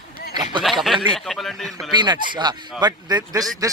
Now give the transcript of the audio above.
Kapalandi. Kapalandi in Malayalam. Peanuts. But this.